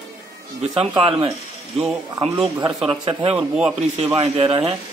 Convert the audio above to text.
विषम काल में जो हम लोग घर सुरक्षित हैं और वो अपनी सेवाएं दे रहे हैं।